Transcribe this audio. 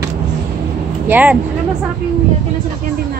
Yan. Alam mo, sarap yung dati na sinakyan din.